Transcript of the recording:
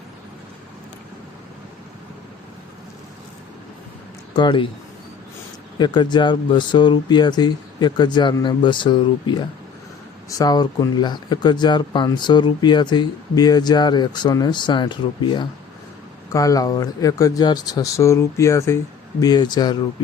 કડી 1200 રૂપિયાથી 1200 રૂપિયા. સાવરકુંડલા 1500 રૂપિયાથી 2160 રૂપિયા. કાલાવડ 1600 રૂપિયાથી 2000 રૂપિયા.